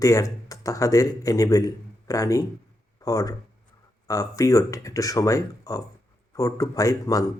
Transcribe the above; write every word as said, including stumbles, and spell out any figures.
দেয়ার তাহাদের অ্যানিমেল প্রাণী for a period একটা সময় of four to five month.